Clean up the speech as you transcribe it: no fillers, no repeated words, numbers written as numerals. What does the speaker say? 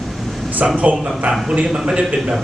สังคมต่างๆพวกนี้มันไม่ได้เป็นแบบ